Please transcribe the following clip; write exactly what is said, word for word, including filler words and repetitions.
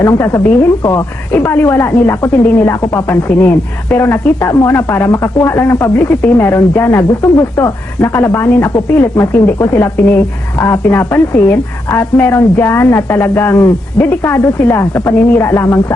Anong sasabihin ko, ibaliwala nila ako at hindi nila ako papansinin. Pero nakita mo na para makakuha lang ng publicity, meron dyan na gustong-gusto na kalabanin ako pilit maski hindi ko sila pini, ah, pinapansin. At meron dyan na talagang dedikado sila sa paninira lamang sa